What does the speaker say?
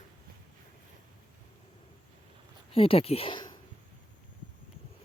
এটা কি?